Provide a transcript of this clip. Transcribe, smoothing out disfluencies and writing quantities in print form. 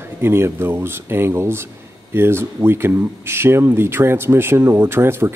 Any of those angles is we can shim the transmission or transfer.